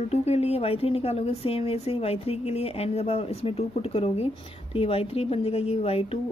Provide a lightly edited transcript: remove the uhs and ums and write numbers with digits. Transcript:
2 के लिए y3 निकालोगे सेम वे से y3 के लिए, एंड जब आप इसमें 2 पुट करोगे तो ये y3 बन जाएगा, ये y2।